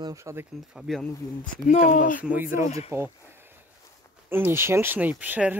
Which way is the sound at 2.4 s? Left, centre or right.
Right.